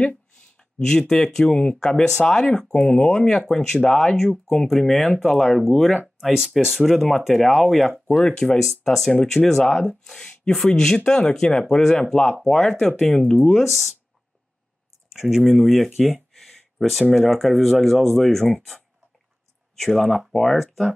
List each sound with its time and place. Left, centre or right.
0.7 s speech: centre
8.2 s speech: centre
13.5 s speech: centre
15.1 s speech: centre